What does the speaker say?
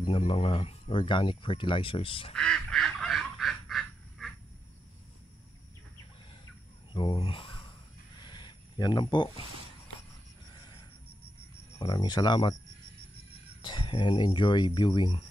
Ng mga organic fertilizers. So, yan lang po. Maraming salamat and enjoy viewing.